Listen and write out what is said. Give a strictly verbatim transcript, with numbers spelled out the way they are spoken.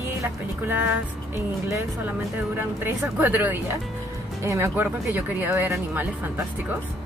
Las películas en inglés solamente duran tres a cuatro días. Eh, me acuerdo que yo quería ver Animales Fantásticos.